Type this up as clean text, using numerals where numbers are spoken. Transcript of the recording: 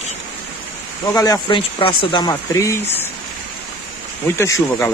Logo ali à frente, Praça da Matriz. Muita chuva, galera.